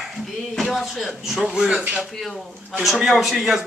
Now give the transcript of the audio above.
И он Щоб ви... І щоб я вообще я.